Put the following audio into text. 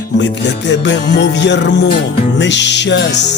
Ми для тебе, мов ярмо нещастя.